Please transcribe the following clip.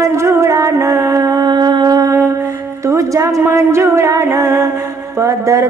मंजुळान, तुझ्या मंजुळान पदर.